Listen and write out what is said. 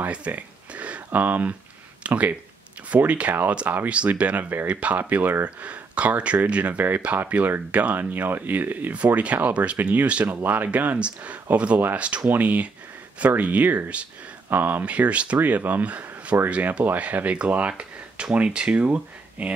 My thing. Okay, 40 cal, it's obviously been a very popular cartridge and a very popular gun. You know, 40 caliber has been used in a lot of guns over the last 20, 30 years. Here's three of them. For example, I have a Glock 22 and